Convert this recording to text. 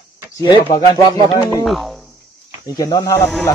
CM abagan prak ma pu. Anke non hala pu la.